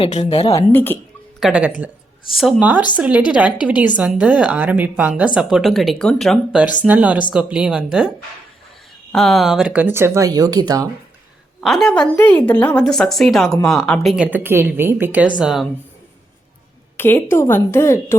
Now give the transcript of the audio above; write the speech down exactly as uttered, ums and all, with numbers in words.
பெற்றிருந்தார் அன்னைக்கு கடகத்தில். So Mars related activities வந்து ஆரம்பிப்பாங்க, சப்போர்ட்டும் கிடைக்கும். ட்ரம்ப் பர்சனல் ஹாரோஸ்கோப்லேயே வந்து ஆஹ், அவருக்கு வந்து செவ்வாய் யோகி தான். ஆனால் வந்து இதெல்லாம் வந்து சக்சீட் ஆகுமா அப்படிங்கிறது கேள்வி. Because Ketu வந்து.